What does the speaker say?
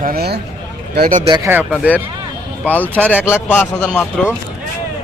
এখানে গাড়িটা দেখায় আপনাদের, পালসার 1,05,000 মাত্র।